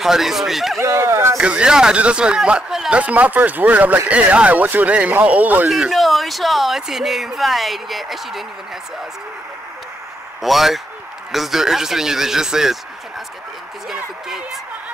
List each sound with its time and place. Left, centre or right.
0.0 s speech: centre
0.7 s speech: right
1.4 s speech: centre
5.7 s speech: centre
10.4 s speech: centre
13.9 s speech: centre